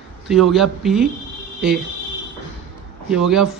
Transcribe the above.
तो ये हो गया PA, ये हो गया।